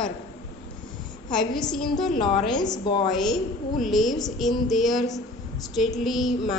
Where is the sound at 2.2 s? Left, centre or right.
Left.